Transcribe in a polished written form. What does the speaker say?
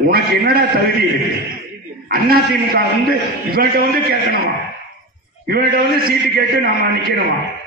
உனக்கு என்னடா தகுதி இருக்கு? அண்ணா திமுக வந்து இவன்கிட்ட வந்து கேட்கணுமா? இவன்கிட்ட வந்து சீட்டு கேட்டு நாம நிக்கணுமா?